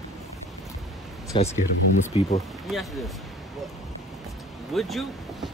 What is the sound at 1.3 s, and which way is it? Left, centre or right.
Speech, centre.